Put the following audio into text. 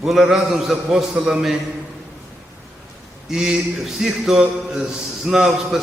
Була разом з апостолами, і всі, хто знав.